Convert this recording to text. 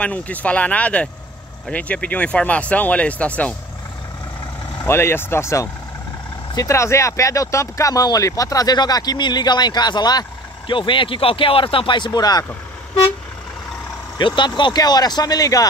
Mas não quis falar nada. A gente ia pedir uma informação, olha a situação. Olha aí a situação. Se trazer a pedra, eu tampo com a mão ali. Pode trazer, jogar aqui, me liga lá em casa lá, que eu venho aqui qualquer hora tampar esse buraco. Eu tampo qualquer hora, é só me ligar.